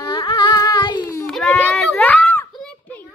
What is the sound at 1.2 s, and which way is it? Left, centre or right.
Children playing, centre.